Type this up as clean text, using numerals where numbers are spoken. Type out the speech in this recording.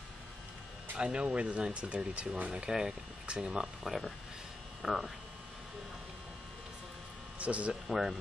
I know where the 1932 one, okay? I'm mixing them up, whatever. Urgh. So this is where